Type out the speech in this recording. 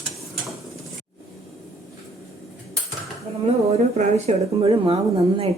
അപ്പോൾ നമ്മൾ ഓരോ പ്രാവശ്യം എടുക്കുമ്പോഴും മാവ് നന്നായിട്ട്